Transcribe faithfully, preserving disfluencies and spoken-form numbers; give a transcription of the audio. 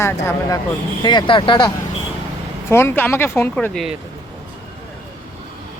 হ্যাঁ, ঝামেলা করবো। ঠিক আছে, টাটা। ফোন আমাকে ফোন করে দিয়ে যেতে।